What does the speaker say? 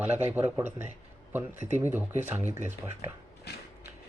मला काही फरक पडत नाही, पण तिथे मी धोके सांगितले स्पष्ट.